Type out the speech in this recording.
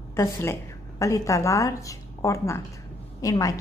The sleeve, a little large or not. In my